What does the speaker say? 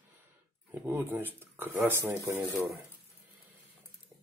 И будут, значит, красные помидоры.